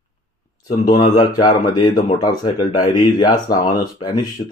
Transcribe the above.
Sun 2004मध्ये the motorcycle diaries याच नावानं Spanish.